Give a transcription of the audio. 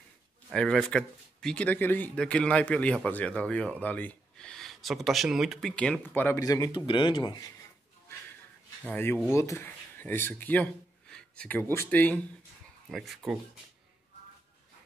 Aí vai ficar pique daquele naipe ali, rapaziada. Ali, ó, dali. Só que eu tô achando muito pequeno, o para-brisa é muito grande, mano. Aí o outro é esse aqui, ó. Esse aqui eu gostei, hein? Como é que ficou?